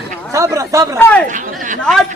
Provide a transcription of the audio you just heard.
சாப்பிடுறா சாப்பிடுறா.